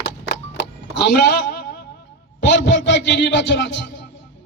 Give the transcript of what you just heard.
আমরা পরপর কয়েকটি নির্বাচন আছে।